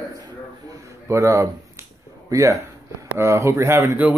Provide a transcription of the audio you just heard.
But yeah, hope you're having a good